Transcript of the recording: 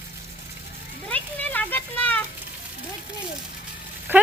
Break नाही लागत ना, ब्रेक नाही.